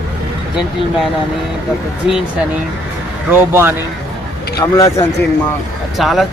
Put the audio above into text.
Gentle man అని, తర్వాత jeans అని, రోబో అని, కమలాసన్ సినిమా. చాలా.